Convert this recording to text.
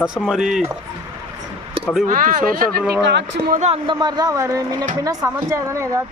ரசம் மாதிரி அப்படியே ஊற்றி சோறு சாப்பிட்டுலாமா? காய்ச்சும் போது அந்த மாதிரி தான் வரும். முன்ன பின்ன சமைச்சா தானே ஏதாவது.